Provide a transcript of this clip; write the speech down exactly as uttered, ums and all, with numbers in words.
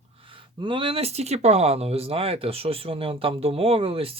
Ну, не настільки погано, ви знаєте, щось вони он там домовились.